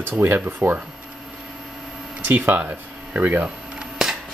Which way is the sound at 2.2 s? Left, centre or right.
Right.